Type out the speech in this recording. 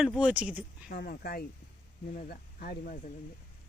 ரெண்டு பூ வச்சுக்குது. ஆமாம், காய் இனிமேல் தான் ஆடி மாதத்துலேருந்து.